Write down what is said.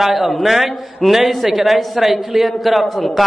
ដោយអំណាចនៃសេចក្តីស្រេកឃ្លានក្របសង្ក